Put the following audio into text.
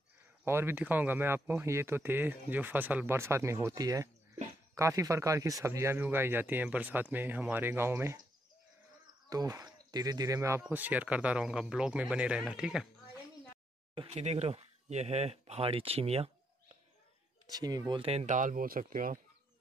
और भी दिखाऊंगा मैं आपको। ये तो थे जो फसल बरसात में होती है। काफ़ी प्रकार की सब्जियां भी उगाई जाती हैं बरसात में हमारे गांव में। तो धीरे धीरे मैं आपको शेयर करता रहूँगा, ब्लॉग में बने रहना, ठीक है। ये देख रहे हो, ये है पहाड़ी छीमिया, छीमी बोलते हैं, दाल बोल सकते हो आप।